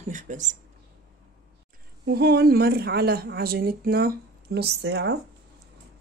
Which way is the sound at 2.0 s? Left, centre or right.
Right.